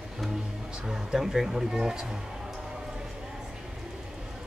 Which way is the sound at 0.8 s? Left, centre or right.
Centre.